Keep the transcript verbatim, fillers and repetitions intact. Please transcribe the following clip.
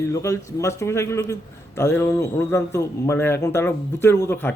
Local মাস্টারমশাইগুলো কিন্তু তাদের অনু- অনুদান তো মানে এখন তারা ভূতের মতো খাটছে।